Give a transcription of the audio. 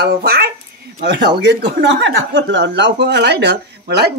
Phái mà đầu ghin của nó đâu có lên lâu có lấy được, mà lấy.